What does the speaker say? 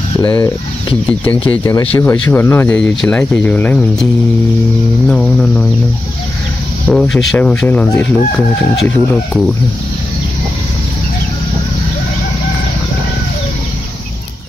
Lawv khi ces ceev ces cov lawv sib huam sib huam noj ces yus tsis laib ces yus laib mus ncig noj noj no no. Ua saib saib mus saib los ntxim hlub kawg, tseem ntxim hlub rau kuv.